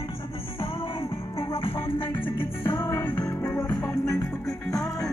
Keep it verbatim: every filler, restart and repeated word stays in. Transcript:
To the sun. We're up all night to get some. We're up all night for good fun.